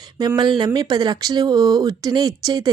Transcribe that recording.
మిమ్మల్ని నమ్మి 10 లక్షలు ఉట్టినే ఇచ్చే.